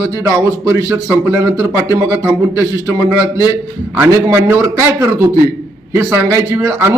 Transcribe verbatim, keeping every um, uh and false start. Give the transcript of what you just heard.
Davos परिषद संपल्यानंतर पाठीमागं थांबून त्या शिष्टमंडळातले अनेक मान्यवर काय करत होते हे सांगायची वेळ आणू.